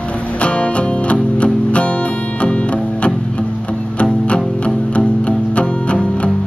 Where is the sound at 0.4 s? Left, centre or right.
Left.